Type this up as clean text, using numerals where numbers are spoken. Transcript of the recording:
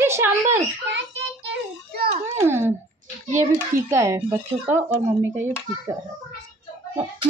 सांभर। ये भी फीका है बच्चों का और मम्मी का, ये फीका है।